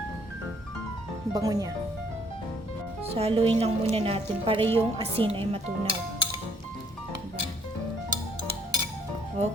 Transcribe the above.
Bango niya. So, haluin lang muna natin para yung asin ay matunaw. Diba?